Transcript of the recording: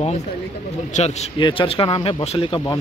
Church. ये church का नाम है बसिलिका बॉम।